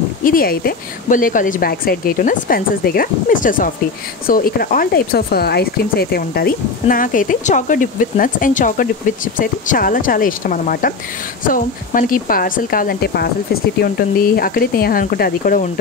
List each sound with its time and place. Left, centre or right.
0.2 s speech: left